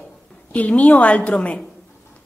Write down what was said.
Il mio altro me.